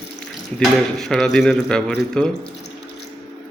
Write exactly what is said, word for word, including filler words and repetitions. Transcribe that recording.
দিনের সারাদিনের ব্যবহৃত।